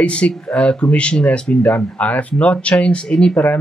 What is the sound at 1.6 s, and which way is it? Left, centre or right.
Speech, left.